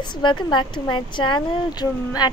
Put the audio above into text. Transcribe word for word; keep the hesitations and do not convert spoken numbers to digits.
Welcome back to my channel Dramatic.